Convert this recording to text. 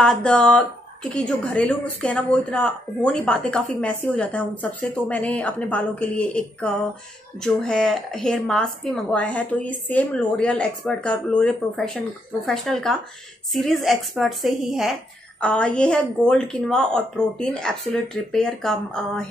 बाद क्योंकि जो घरेलू नुस्खे हैं ना वो इतना हो नहीं पाते, काफ़ी मैसी हो जाता है उन सबसे, तो मैंने अपने बालों के लिए एक जो है हेयर मास्क भी मंगवाया है। तो ये same L'Oreal expert का, लोरियल प्रोफेशनल का सीरीज एक्सपर्ट से ही है। ये है गोल्ड किनवा और protein absolute repair का।